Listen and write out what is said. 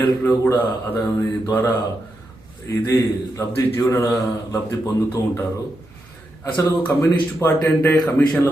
కూడా దాని ద్వారా ఇది లబ్ధి, జీవన లబ్ధి పొందుతూ ఉంటారు. అసలు కమ్యూనిస్ట్ పార్టీ అంటే కమిషన్ల.